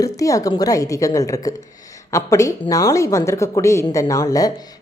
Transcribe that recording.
விருத்தியாகுங்கிற ஐதீகங்கள் இருக்குது. அப்படி நாளை வந்திருக்கக்கூடிய இந்த நாளில்